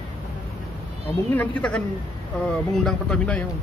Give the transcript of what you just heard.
Mungkin nanti kita akan mengundang Pertamina ya.